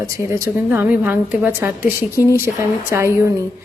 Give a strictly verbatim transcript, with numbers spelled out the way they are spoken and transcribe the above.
ছেড়েছো, কিন্তু আমি ভাঙতে বা ছাড়তে শিখিনি, সেটা আমি চাইও নি।